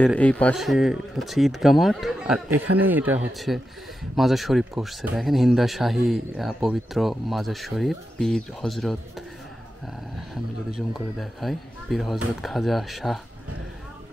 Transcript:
এর এই পাশে হচ্ছে ঈদগাহ মাঠ, আর এখানে এটা হচ্ছে মাজার শরীফ করছে। দেখেন হিন্দা শাহী পবিত্র মাজার শরীফ, পীর হজরত, আমি যদি জুম করে দেখাই, পীর হজরত খাজা শাহ।